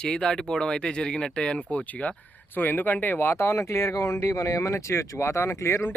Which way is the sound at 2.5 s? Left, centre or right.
Left.